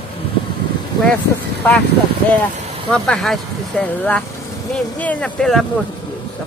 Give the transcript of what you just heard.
Com essas pastas velhas, uma barragem que fizeram lá. Menina, pelo amor de Deus.